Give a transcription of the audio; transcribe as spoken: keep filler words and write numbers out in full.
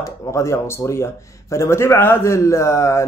وقضية عنصرية. فلما تبع هذا.